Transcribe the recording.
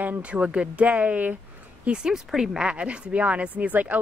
End to a good day. He seems pretty mad, to be honest, and he's like, oh,